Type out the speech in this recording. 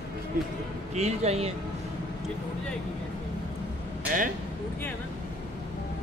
कील चाहिए। ये टूट जाएगी। हैं? टूट गया ना।